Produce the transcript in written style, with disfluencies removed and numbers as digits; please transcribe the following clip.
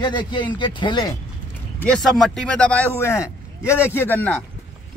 ये देखिए इनके ठेले, ये सब मट्टी में दबाए हुए हैं। ये देखिए गन्ना।